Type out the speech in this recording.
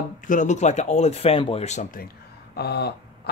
Gonna look like an OLED fanboy or something.